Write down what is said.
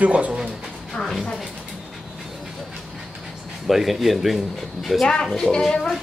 But you can eat and drink, there's no problem.